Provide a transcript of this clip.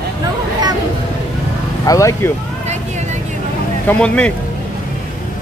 No problem. I like you. Thank you, thank you. No problem. Come with me.